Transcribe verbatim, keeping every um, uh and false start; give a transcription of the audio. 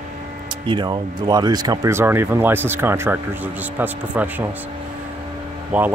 You know, a lot of these companies aren't even licensed contractors. They're just pest professionals. Wildlife.